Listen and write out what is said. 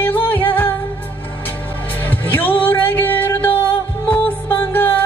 Jūra girdo mus banga.